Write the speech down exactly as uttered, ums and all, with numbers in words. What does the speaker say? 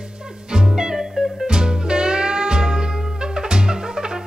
(no speech)